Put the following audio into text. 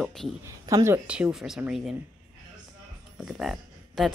Key. Comes with two for some reason. Look at that. That's